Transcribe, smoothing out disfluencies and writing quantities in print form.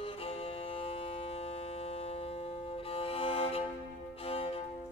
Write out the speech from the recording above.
(no speech)